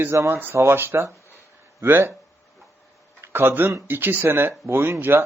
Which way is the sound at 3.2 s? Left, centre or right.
Right.